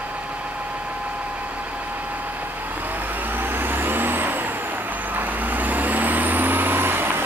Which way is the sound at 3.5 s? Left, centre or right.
Right.